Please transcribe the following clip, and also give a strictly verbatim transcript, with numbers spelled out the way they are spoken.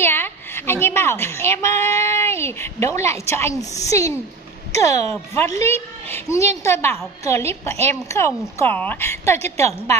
Anh ấy bảo em ơi, đỗ lại cho anh xin clip. Nhưng tôi bảo clip của em không có. Tôi cứ tưởng bà.